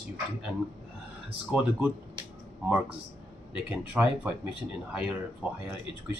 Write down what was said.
UT and score the good marks, they can try for admission for higher education.